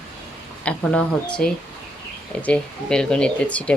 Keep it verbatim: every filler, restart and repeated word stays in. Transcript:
এখনও হচ্ছে এই যে বেলকনিতে ছিটে।